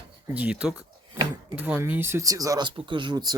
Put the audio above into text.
Діток 2 місяці. Зараз покажу це.